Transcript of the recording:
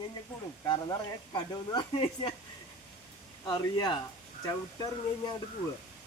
കഴിഞ്ഞാൽ കൂടും. കാരണം എന്ന് പറഞ്ഞാൽ കടുവെന്ന് പറഞ്ഞു കഴിഞ്ഞാൽ അറിയാ, ചവിട്ടെറിഞ്ഞ് കഴിഞ്ഞാൽ അങ്ങോട്ട് പോവുക.